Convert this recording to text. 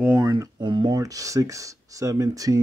Born on March 6, 17.